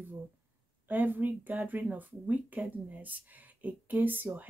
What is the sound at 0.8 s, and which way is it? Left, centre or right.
Speech, right.